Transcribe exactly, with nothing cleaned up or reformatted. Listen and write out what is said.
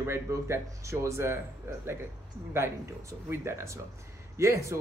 Red book that shows uh, uh, like a guiding tool. So read that as well. Yeah, so.